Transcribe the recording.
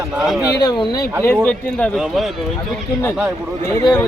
అవి ఈడ ఉన్నాయి, ప్లేస్ పెట్టింది, అవి ఉన్నది వేరే.